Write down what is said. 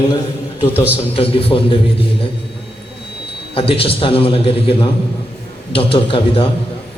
2024-ന്റെ വേദിയിൽ അധ്യക്ഷ സ്ഥാനം അലങ്കരിക്കുന്ന ഡോക്ടർ കവിത.